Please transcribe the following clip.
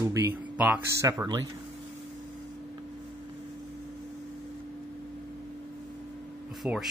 Will be boxed separately before